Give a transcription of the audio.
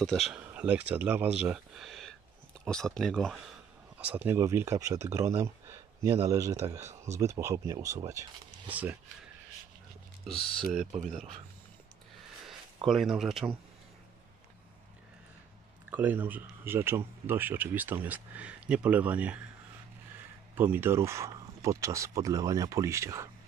To też lekcja dla Was, że ostatniego wilka przed gronem nie należy tak zbyt pochopnie usuwać z pomidorów. Kolejną rzeczą dość oczywistą jest niepolewanie pomidorów podczas podlewania po liściach.